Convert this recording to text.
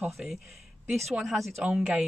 Coffee. This one has its own gauge.